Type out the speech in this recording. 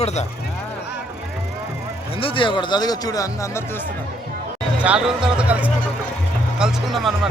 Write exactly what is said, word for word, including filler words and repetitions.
తీయకూడదా? ఎందుకు తీయకూడదు? అదిగో చూడు, అన్ని అందరు చూస్తున్నారు. చాలా రోజుల తర్వాత కలుసుకున్నాం కలుసుకున్నాం అనమాట.